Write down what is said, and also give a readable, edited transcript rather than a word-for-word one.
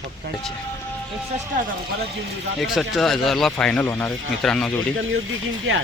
फक्त 61,000 रुपयाला देऊन देऊ. 61,000ला फायनल होणार आहे मित्रांनो जोडी. एकदम योग्य किमती आहे.